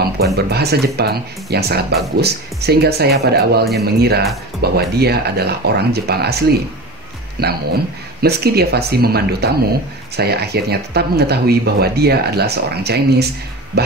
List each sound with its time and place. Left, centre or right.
0.2 s speech: right